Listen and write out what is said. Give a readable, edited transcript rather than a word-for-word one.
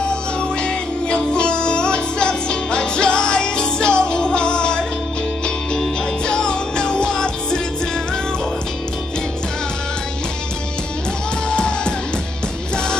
Follow in your footsteps. I try so hard. I don't know what to do. Keep trying hard.